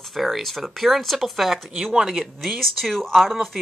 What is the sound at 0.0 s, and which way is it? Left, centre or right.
Speech, centre.